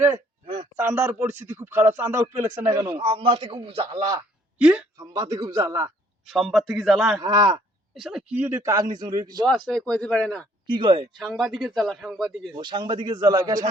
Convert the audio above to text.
হ্যাঁ। চান্দার পরিস্থিতি খুব খারাপ, চান্দা উঠতে লাগছে না কেন? সাংবাদিক খুব জ্বালা। কি? সাংবাদিক খুব জ্বালা। সম্পাদ থেকে জ্বালা? হ্যাঁ। এ শালা কি রে কাক নিচু রে? বস, এই কইতে পারে না। কি কয়? সাংবাদিকের জ্বালা, সাংবাদিকের। ও, সাংবাদিকের জ্বালা। কে?